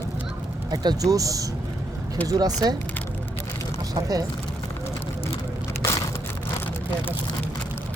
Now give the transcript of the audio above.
একটা জুস, খেজুর আছে, আর সাথে।